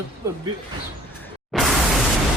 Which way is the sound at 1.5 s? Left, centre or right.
Centre.